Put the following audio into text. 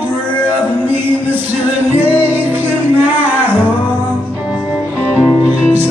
Forever me, but still a naked my heart.